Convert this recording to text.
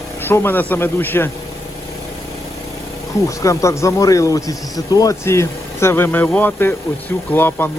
Що мене саме дужче, фух, скажімо так, заморило у цій ситуації, це вимивати оцю клапанну.